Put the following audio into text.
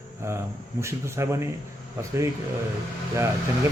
मुश्रीफ साहेबांनी वास्तविक या चंदगड.